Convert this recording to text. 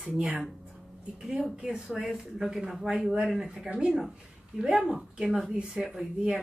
Enseñando. Y creo que eso es lo que nos va a ayudar en este camino. Y veamos qué nos dice hoy día.